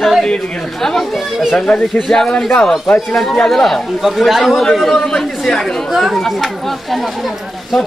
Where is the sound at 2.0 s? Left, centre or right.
Centre.